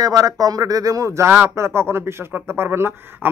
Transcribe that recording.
একেবারে কম রেটে দিয়ে দেবো, যা আপনারা কখনো বিশ্বাস করতে পারবেন না।